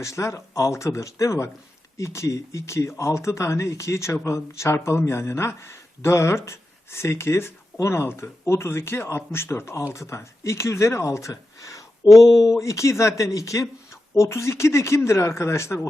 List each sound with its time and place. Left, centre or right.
0.0 s speech: left
12.0 s a sound: left
12.4 s speech: left
14.2 s speech: left